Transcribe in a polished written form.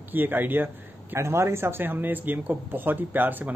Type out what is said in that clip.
की एक idea. And हमारे हिसाब से हमने इस गेम को बहुत ही प्यार से बनाया।